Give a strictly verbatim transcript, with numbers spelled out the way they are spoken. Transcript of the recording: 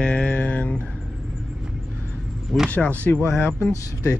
And we shall see what happens if they